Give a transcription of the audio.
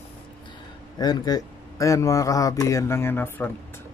Ayan, mga kahabi, yan lang yan na front.